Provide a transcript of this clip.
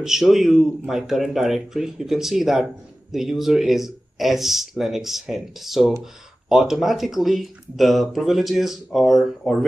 Show you my current directory. You can see that the user is slinuxhint. So automatically the privileges are